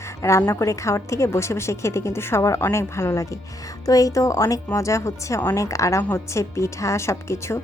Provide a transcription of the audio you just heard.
রান্না করে খাওয়ার থেকে বসে বসে খেতে কিন্তু সবার অনেক ভালো লাগে। তো এই তো অনেক মজা হচ্ছে, অনেক আরাম হচ্ছে, পিঠা সব কিছু।